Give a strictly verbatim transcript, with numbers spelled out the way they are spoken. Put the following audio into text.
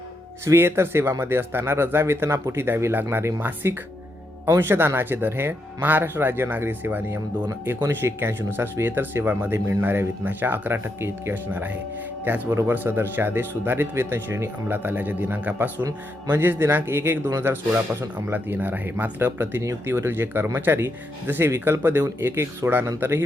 स्वीयेतर सेवामध्ये असताना रजा वेतनापोटी द्यावी लागणारी मासिक अंशदानाचे दर हे महाराष्ट्र राज्य नागरी सेवा नियम दोन एकोणीसशे एक्क्याऐंशीनुसार स्वीयेतर सेवामध्ये मिळणाऱ्या वेतनाच्या अकरा टक्के इतके असणार आहे. त्याचबरोबर सदरचे आदेश सुधारित वेतन श्रेणी अंमलात आल्याच्या दिनांकापासून, म्हणजेच दिनांक एक एक दोन हजार सोळापासून अंमलात येणार आहे. मात्र प्रतिनियुक्तीवरील जे कर्मचारी जसे विकल्प देऊन एक एक सोळा नंतरही.